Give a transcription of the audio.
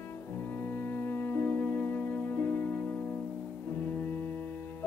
(no speech)